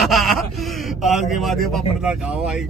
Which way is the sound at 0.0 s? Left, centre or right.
Centre.